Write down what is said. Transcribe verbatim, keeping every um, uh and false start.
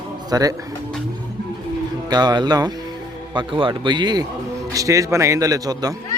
సరే, ఇంకా వెళ్దాం పక్కకు. అటు పోయి స్టేజ్ పని అయిందో లేదో చూద్దాం.